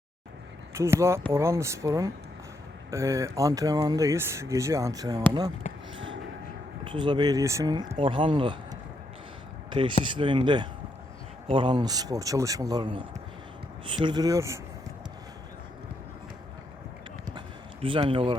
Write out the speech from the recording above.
Tuzla Orhanlıspor'un antrenmandayız. Gece antrenmanı. Tuzla Belediyesi'nin Orhanlı tesislerinde Orhanlıspor çalışmalarını sürdürüyor. Düzenli olarak.